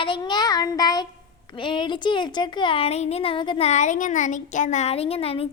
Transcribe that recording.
നാരങ്ങ ഉണ്ടായി മേടിച്ച് വെച്ചേക്കുകയാണ്. ഇനി നമുക്ക് നാരങ്ങ നനയ്ക്കാം. നാരങ്ങ.